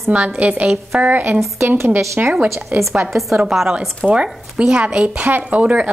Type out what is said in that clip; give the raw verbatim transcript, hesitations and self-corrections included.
Month is a fur and skin conditioner, which is what this little bottle is for. We have a pet odor